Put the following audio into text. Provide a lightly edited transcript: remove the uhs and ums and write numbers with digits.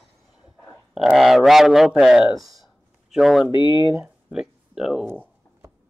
Robin Lopez, Joel Embiid, Vic, oh.